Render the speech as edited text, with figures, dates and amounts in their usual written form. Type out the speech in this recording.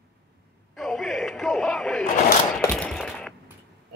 Go big, go Hot Wheels!